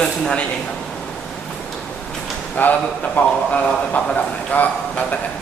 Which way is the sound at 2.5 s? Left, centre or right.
Left.